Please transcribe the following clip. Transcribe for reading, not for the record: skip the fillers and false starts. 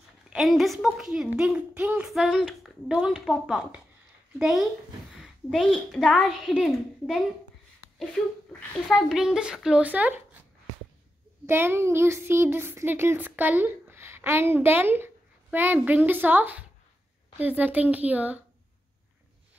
In this book, things don't pop out. They are hidden. Then if I bring this closer, then you see this little skull, and then when I bring this off, there's nothing here.